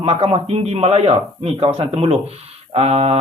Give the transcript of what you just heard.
Mahkamah Tinggi Malaya. Ni kawasan Temerloh.